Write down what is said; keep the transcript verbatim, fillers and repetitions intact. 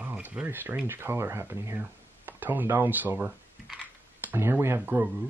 Wow, it's a very strange color happening here. Toned down silver. And here we have Grogu.